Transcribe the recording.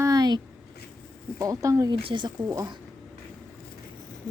Ay. Pautang ra gid siya sa kuha.